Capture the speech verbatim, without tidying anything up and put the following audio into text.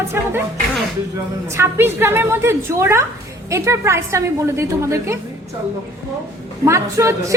আছে আমাদের ছাব্বিশ গ্রামের মধ্যে জোড়া। এটার প্রাইসটা আমি বলে দিই তোমাদেরকে। চার লক্ষ। মাত্র।